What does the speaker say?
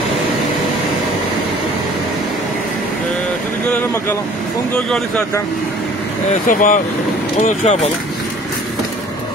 Şimdi görelim bakalım. Fındığı gördük zaten. Sabah onu şey yapalım.